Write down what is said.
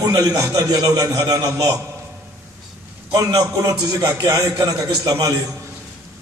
Kunna linahtadiya lawla an hadana Allah. Comme na kolon tɛ se ka kɛ, an ye kana ka kɛ silamɛ le ye.